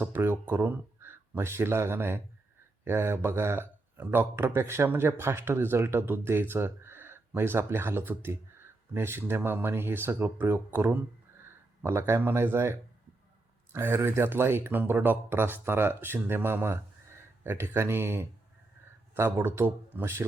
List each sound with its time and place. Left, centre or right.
0.0 s speech: right
13.7 s speech: right